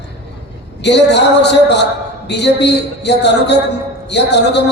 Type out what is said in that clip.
गेले 10 वर्ष BJP या तालुक्यामध्ये.